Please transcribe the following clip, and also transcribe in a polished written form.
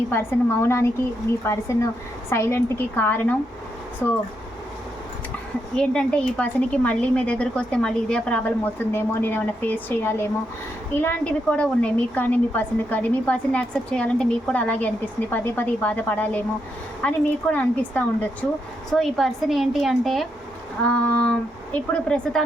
Person మౌనానికి, మీ person సైలెంట్కి కారణం. So ఏంటంటే ఈ పర్సన్కి మళ్ళీ మీ దగ్గరకు వస్తే మళ్ళీ ఇదే ప్రాబ్లం వస్తుందేమో, నేను ఏమైనా ఫేస్ చేయాలేమో, ఇలాంటివి కూడా ఉన్నాయి మీకు కానీ మీ పర్సన్ కానీ. మీ పర్సన్ యాక్సెప్ట్ చేయాలంటే మీకు కూడా అలాగే అనిపిస్తుంది, పదే పదే బాధపడాలేమో అని మీకు కూడా అనిపిస్తూ ఉండొచ్చు. సో ఈ పర్సన్ ఏంటి అంటే ఇప్పుడు ప్రస్తుతానికి.